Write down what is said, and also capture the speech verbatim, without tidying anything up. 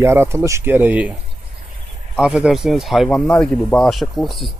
Yaratılış gereği, affedersiniz, hayvanlar gibi bağışıklık.